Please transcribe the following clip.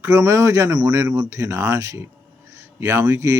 ক্রমেও যেন মনের মধ্যে না আসে যে আমি কি।